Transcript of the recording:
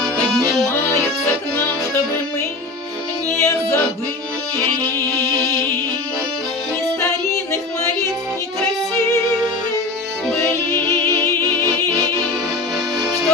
Поднимаются к нам, чтобы мы не забыли ни старинных молитв, ни красивых былин.